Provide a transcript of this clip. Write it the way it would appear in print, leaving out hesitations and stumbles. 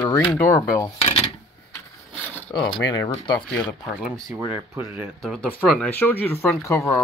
The Ring doorbell. Oh man, I ripped off the other part. Let me see where I put it at. The front. I showed you the front cover.